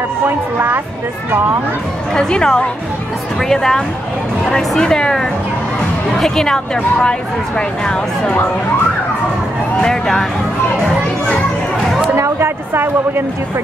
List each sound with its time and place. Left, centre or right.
2.1 s speech: centre
9.8 s speech: centre
12.2 s speech: right